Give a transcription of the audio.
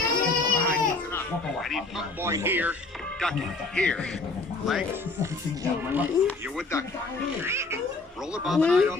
All right, listen up. I need Pump Boy here, Ducky here. Legs, you're with Ducky. Roller Bob and I don't.